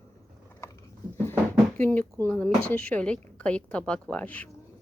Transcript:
Günlük kullanım için şöyle kayık tabak var.